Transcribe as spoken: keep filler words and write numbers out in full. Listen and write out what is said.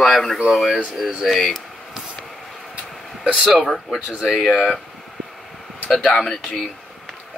Lavender Glow is, is a, a silver, which is a, uh, a dominant gene.